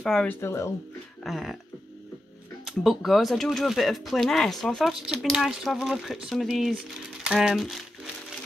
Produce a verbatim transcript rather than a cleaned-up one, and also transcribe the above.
Far as the little uh, book goes, I do do a bit of plein air, so I thought it'd be nice to have a look at some of these um,